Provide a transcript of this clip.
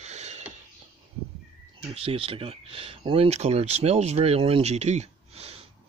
You can see it's like a orange coloured. Smells very orangey too.